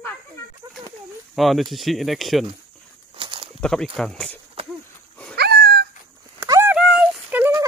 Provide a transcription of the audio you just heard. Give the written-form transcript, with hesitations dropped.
Ah, ada Cici in action. Tangkap ikan. Halo. Halo guys, kami nangkap.